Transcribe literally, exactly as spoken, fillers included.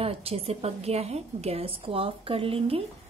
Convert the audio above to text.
अच्छे से पक गया है, गैस को ऑफ कर लेंगे।